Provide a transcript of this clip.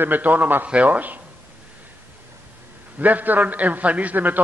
Με το όνομα Θεός, δεύτερον εμφανίζεται με το